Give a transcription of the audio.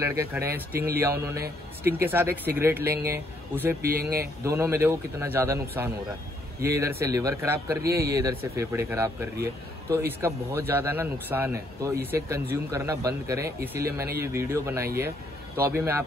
लड़के खड़े हैं, स्टिंग लिया उन्होंने, स्टिंग के साथ एक सिगरेट लेंगे, उसे पियेंगे, दोनों में देखो कितना ज़्यादा नुकसान हो रहा है। ये इधर से लिवर ख़राब कर रही है, ये इधर से फेफड़े ख़राब कर रही है। तो इसका बहुत ज़्यादा ना नुकसान है, तो इसे कंज्यूम करना बंद करें। इसीलिए मैंने ये वीडियो बनाई है। तो अभी मैं आप